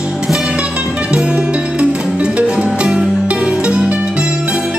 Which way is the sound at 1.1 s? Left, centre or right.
Centre.